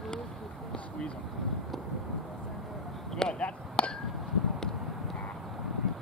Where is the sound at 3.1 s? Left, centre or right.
Centre.